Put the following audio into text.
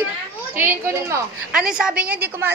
Chin, kunin mo. Ano sabi niya? Hindi ko.